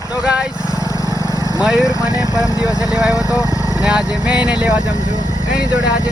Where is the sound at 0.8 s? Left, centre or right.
Centre.